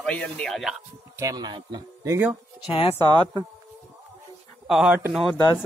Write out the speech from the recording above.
भाई जल्दी आ जा, टाइम ना इतना। देखियो। 6 7 8 9 10।